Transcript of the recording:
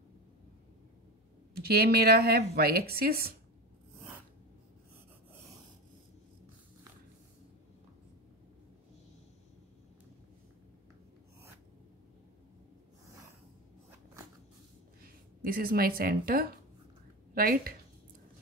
ये मेरा है y axis, this is my center, right?